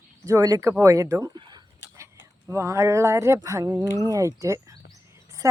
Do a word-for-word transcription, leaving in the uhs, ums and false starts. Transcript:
ജോലിക്ക് പോയതും വളരെ ഭംഗിയായിട്ട്.